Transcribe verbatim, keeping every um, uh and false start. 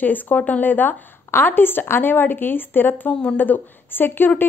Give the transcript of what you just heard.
చేసుకోవటం లేదా? ఆర్టిస్ట్ అనేవాడికి స్థిరత్వం ఉండదు, సెక్యూరిటీ.